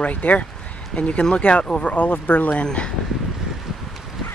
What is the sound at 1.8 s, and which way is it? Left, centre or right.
Speech, left.